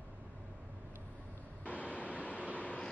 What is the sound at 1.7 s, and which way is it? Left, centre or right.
Vehicle, left.